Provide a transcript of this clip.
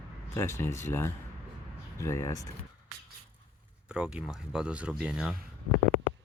Też nie jest źle, że jest. Progi ma chyba do zrobienia.